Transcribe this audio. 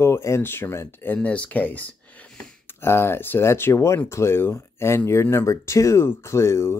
Instrument in this case. So that's your one clue. And your number two clue